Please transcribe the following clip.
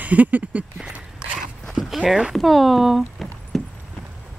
Careful.